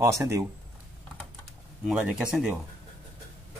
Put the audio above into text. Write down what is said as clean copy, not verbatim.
Ó, acendeu. Um LED aqui acendeu, ó.